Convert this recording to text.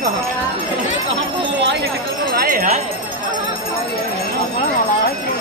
Mobile लाए है।